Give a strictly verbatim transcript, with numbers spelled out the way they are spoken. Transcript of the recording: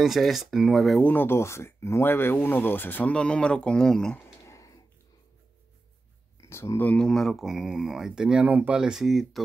Es nueve uno doce, nueve uno doce. Son dos números con uno. Son dos números con uno. Ahí tenían un palecito.